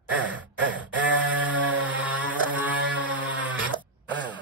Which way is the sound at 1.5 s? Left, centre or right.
Centre.